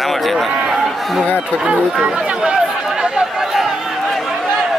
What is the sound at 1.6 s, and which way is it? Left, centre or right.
Speech, right.